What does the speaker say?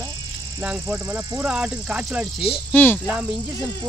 நாங்கள் போட்டோம்னா பூரா ஆட்டுக்கு காய்ச்சல் அடிச்சு நாம் இன்ஜெக்ஷன்.